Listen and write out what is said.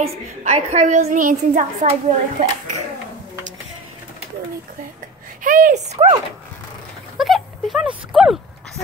Our car wheels and Hanson's outside really quick. Really quick. Hey, squirrel! Look at, we found a squirrel.